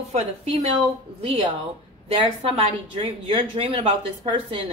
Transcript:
For the female Leo, there's somebody you're dreaming about this person.